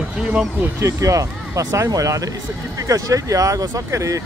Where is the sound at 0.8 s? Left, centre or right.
Right.